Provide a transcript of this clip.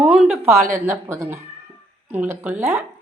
பால் இருந்தால் போதுங்க. உங்களுக்குள்ள.